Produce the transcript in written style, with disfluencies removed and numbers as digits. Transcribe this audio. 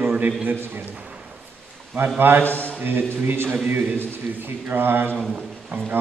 Over David Lipscomb. My advice to each of you is to keep your eyes on God.